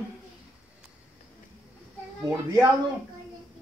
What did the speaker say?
Bordeado.